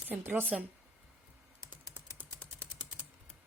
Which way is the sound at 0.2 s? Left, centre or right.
Right.